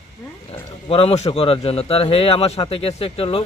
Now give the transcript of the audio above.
পরামর্শ করার জন্য। তার হে আমার সাথে গেছে একটা লোক।